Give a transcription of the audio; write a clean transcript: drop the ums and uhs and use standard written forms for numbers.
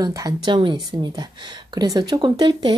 단점은 있습니다. 그래서 조금 뜰 때.